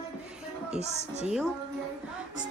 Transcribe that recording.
І стіл.